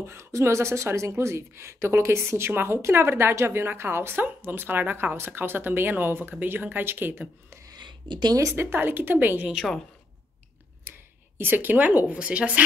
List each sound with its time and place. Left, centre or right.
0.0 s speech: right
7.7 s a sound: right
8.7 s a woman's voice: right
10.8 s speech: right